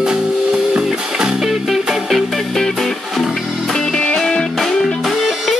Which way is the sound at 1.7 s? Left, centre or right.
Centre.